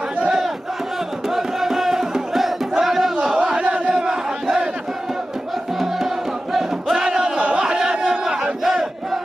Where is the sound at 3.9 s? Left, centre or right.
Centre.